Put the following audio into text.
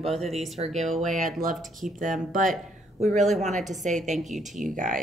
Both of these for a giveaway. I'd love to keep them, but we really wanted to say thank you to you guys.